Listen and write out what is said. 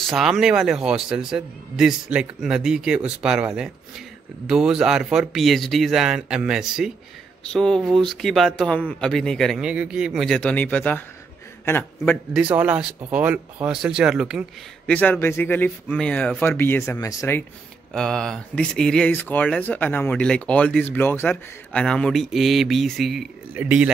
सामने वाले हॉस्टल से, this like नदी के उस पार वाले, those are for PhDs and MSc. So वो उसकी बात तो हम अभी नहीं करेंगे क्योंकि मुझे तो नहीं पता है ना। But this all hostels you are looking, this are basically for BSMS, right? This area is called as Anamudi, like all these blocks are Anamudi A, B, C, D.